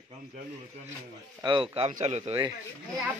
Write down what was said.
काम चालू होतं ना. हो, काम चालू होतं होय.